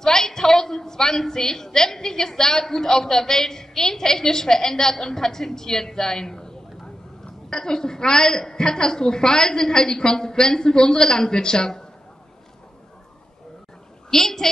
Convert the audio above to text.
2020 sämtliches Saatgut auf der Welt gentechnisch verändert und patentiert sein. Katastrophal, katastrophal sind halt die Konsequenzen für unsere Landwirtschaft.